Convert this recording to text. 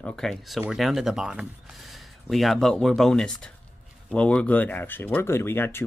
Okay, so we're down to the bottom. We got, but we're bonused. Well, we're good, actually. We're good. We got 2